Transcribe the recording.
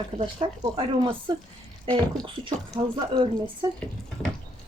Arkadaşlar. O aroması, kokusu çok fazla ölmesin.